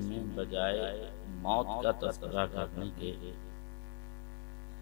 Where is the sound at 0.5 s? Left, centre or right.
Left.